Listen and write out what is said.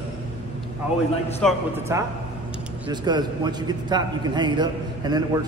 I always like to start with the top, just because once you get the top, you can hang it up, and then it works.